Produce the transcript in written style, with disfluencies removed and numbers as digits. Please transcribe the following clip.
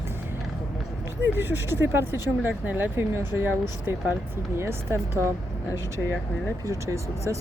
No i życzę tej partii ciągle jak najlepiej, mimo że ja już w tej partii nie jestem, to życzę jej jak najlepiej, życzę jej sukcesu.